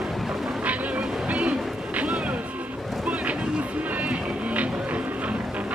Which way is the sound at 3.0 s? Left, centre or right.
Right.